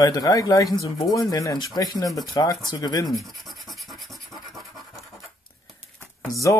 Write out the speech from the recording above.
Bei drei gleichen Symbolen den entsprechenden Betrag zu gewinnen. So,